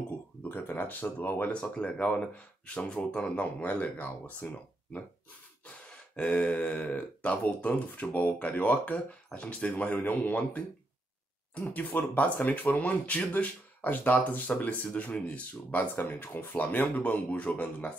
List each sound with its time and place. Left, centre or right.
0.4 s a sound: left
1.1 s speech: left
1.5 s speech: left